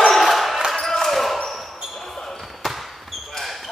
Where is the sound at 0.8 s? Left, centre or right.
Centre.